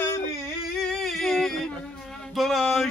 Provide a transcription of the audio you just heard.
Dolaştım.